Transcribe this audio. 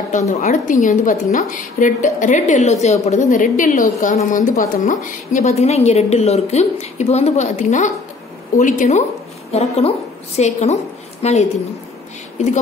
கரெக்டாக வந்துடும். அடுத்து இங்கே வந்து பார்த்தீங்கன்னா ரெட் எல்லோ தேவைப்படுது. இந்த ரெட் எல்லோவுக்காக நம்ம வந்து பார்த்தோம்னா இங்கே பார்த்தீங்கன்னா இங்கே ரெட் எல்லோ இருக்குது. இப்போ வந்து பார்த்தீங்கன்னா ஒழிக்கணும், இறக்கணும், சேர்க்கணும், மேலே ஏற்றிடணும். இதுக்கு.